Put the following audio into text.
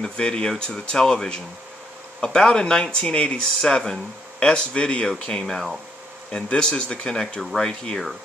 The video to the television. About in 1987, SVideo came out, and this is the connector right here.